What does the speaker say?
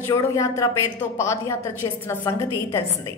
జోడో యాత్ర పేరుతో పాదయాత్ర చేస్తున్న సంగతి తెలిసిందే.